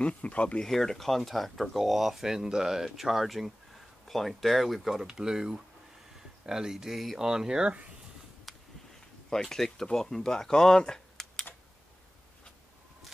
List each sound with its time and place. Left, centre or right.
0.0 s speech: left
0.6 s speech: centre
5.0 s speech: centre
8.5 s a sound: centre
9.3 s speech: centre